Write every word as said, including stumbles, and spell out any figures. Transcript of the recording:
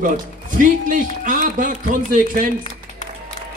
Friedlich, aber konsequent.